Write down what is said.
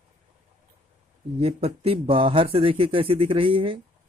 ये पत्ती बाहर से देखिए कैसी दिख रही है।